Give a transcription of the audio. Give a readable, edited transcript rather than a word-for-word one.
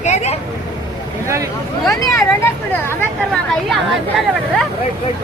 ఏది? అంబేద్కర్ బాబా.